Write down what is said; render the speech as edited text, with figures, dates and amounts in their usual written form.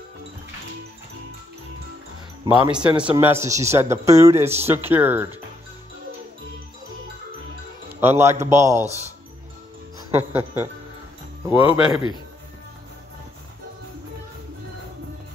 Mommy sent us a message. She said the food is secured. Unlike the balls. Whoa, baby.